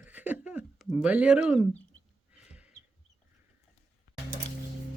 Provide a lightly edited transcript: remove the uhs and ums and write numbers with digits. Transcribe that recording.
Балерун.